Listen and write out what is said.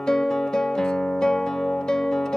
(no speech)